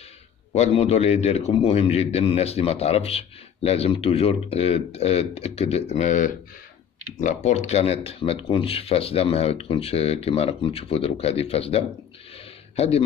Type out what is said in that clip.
وهذا الموضوع اللي يديركم مهم جدا، الناس اللي ما تعرفش لازم toujours تأكد la porte-canette ما تكونش فاسدة، ما تكونش كما راكم تشوفوا دروك هذه فاسدة. هذه.